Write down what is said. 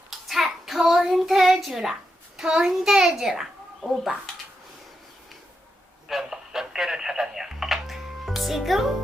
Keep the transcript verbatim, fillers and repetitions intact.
자, 더 힌트를 주라. 더 힌트를 주라. 오바. 몇 개를 찾았냐? 지금?